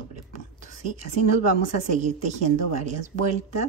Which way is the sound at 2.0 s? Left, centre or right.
Right.